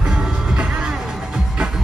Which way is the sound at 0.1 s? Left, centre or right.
Right.